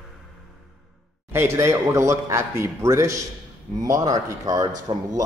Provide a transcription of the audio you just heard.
Hey, today we're going to look at the British monarchy cards from